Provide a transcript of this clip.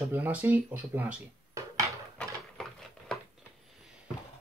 Soplan así o soplan así.